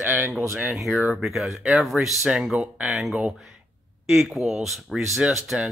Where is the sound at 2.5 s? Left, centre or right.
Centre.